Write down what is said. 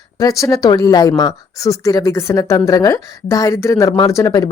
പ്രച്ഛന്ന തൊഴിലില്ലായ്മ, സുസ്ഥിര വികസന തന്ത്രങ്ങൾ, ദാരിദ്ര്യ നിർമ്മാർജ്ജന.